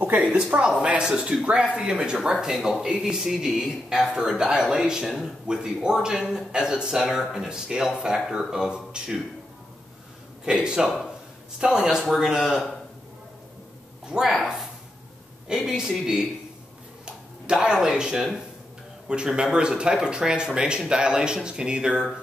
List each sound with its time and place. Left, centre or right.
0.0 s a man's voice: right
10.4 s a man's voice: centre
14.0 s a man's voice: centre